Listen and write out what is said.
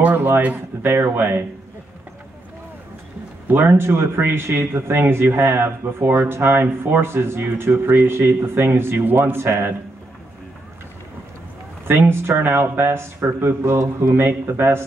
Life their way. Learn to appreciate the things you have before time forces you to appreciate the things you once had. Things turn out best for people who make the best.